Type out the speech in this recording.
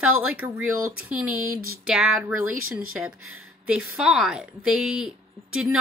Felt like a real teenage dad relationship. They fought. They did not.